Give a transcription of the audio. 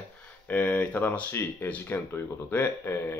痛ましい事件ということで、